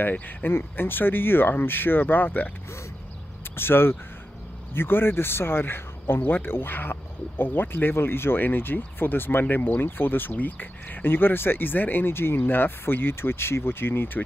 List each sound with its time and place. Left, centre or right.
0.5 s speech: left
3.5 s speech: left